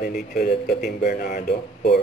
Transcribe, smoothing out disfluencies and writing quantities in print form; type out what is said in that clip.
Richard at Kathryn Bernardo for